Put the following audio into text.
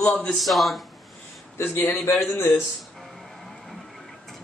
Love this song. Doesn't get any better than this.